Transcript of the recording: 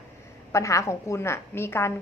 ปัญหาของคุณอะมีการ